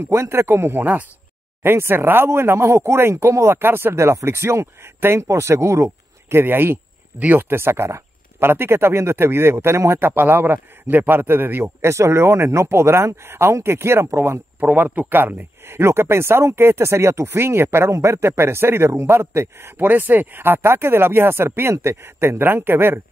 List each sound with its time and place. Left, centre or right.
0.0 s speech: right
6.3 s speech: right